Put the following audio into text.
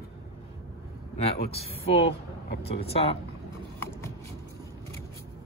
That looks full up to the top.